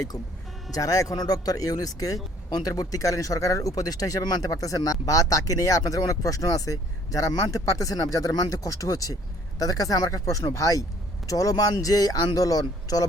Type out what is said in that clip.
আলাইকুম। যারা এখনও ডক্টর ইউনূসকে অন্তর্বর্তীকালীন সরকারের উপদেষ্টা হিসেবে মানতে পারতেছেন না বা তাকে নিয়ে আপনাদের অনেক প্রশ্ন আছে, যারা মানতে পারতেছেন না, যাদের মানতে কষ্ট হচ্ছে, তাদের কাছে আমার একটা প্রশ্ন ভাই। চলমান যে আন্দোলন,